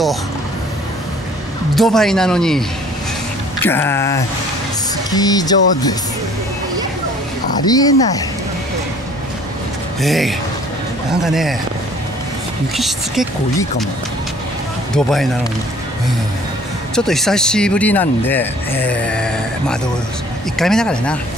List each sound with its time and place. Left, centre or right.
1.8 s speech: centre
3.6 s speech: centre
7.6 s speech: centre
9.9 s speech: centre
12.7 s speech: centre
15.0 s speech: centre
16.9 s speech: centre